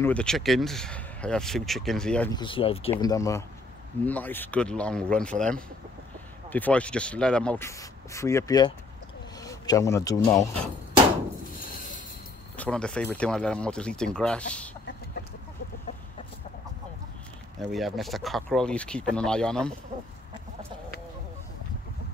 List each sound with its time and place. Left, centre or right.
0.0 s speech: centre
2.3 s speech: centre
12.5 s speech: centre
17.6 s speech: centre